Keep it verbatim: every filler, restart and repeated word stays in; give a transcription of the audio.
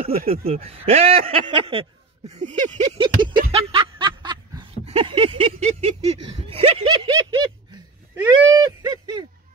¡Eh!